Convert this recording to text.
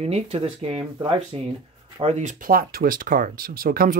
Unique to this game that I've seen are these plot twist cards. So it comes